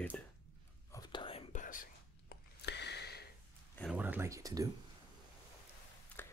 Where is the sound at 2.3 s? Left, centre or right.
Left.